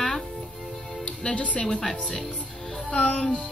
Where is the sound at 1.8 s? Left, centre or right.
Centre.